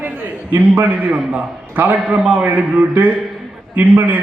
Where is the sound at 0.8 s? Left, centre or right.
Right.